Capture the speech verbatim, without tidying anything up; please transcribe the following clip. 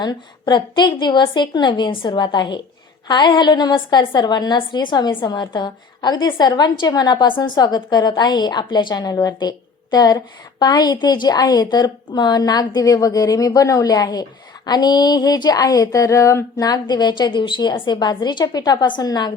प्रत्येक दिवस एक नवीन सुरुवात आहे. हाय, हॅलो, नमस्कार सर्वांना, श्री स्वामी समर्थ. अगदी सर्वांचे मनापासून स्वागत करत आहे आपल्या चॅनलवरती. तर पहा, इथे जे आहे तर नागदिवे वगैरे मी बनवले आहे आणि हे जे आहे तर नागदिव्याच्या दिवशी असे बाजरीच्या पिठापासून नाग.